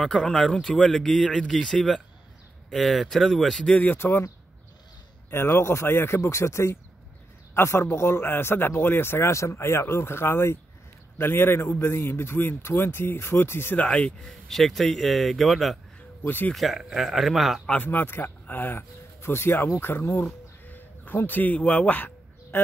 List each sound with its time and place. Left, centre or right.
0.0 s speech: centre
3.6 s a man's voice: left
5.3 s a man's voice: left
13.8 s speech: centre
14.2 s speech: centre
16.3 s a man's voice: left
16.5 s speech: centre
17.8 s speech: left
20.6 s bird: left